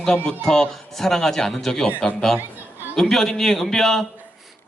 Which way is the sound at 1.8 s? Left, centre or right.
Left.